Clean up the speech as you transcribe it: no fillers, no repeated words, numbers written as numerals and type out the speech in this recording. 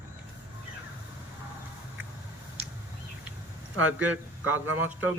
আজকে কাতলা মাছটাও।